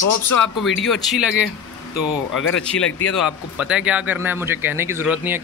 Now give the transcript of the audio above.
Hope so आपको video अच्छी लगे, तो अगर अच्छी लगती है तो आपको पता है क्या करना है, मुझे कहने की ज़रूरत नहीं है।